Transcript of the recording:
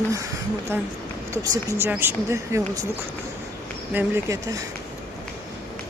Buradan otobüse bineceğim şimdi. Yolculuk memlekete.